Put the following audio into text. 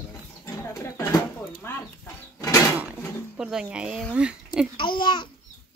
Está preparado por Marta. No, por doña Eva.